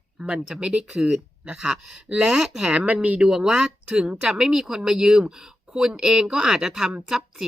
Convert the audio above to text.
มันจะไม่ได้คืนนะคะ และแถมมันมีดวงว่าถึงจะไม่มีคนมายืม คุณเองก็อาจจะทำทรัพย์สิน